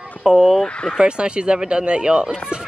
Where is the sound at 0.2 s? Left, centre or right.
Centre.